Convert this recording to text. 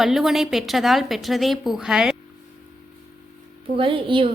வள்ளுவனைப் பெற்றதால் பெற்றதே புகழ்.